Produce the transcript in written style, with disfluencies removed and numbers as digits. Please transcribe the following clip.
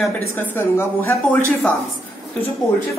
यहाँ पे डिस्कस करूंगा वो है पोल्ट्री फार्म्स। तो जो पोल्ट्री